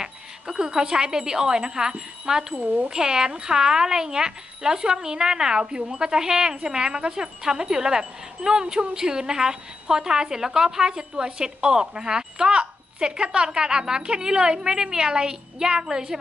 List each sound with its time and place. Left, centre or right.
0.0 s speech: centre
2.5 s speech: right
2.9 s speech: centre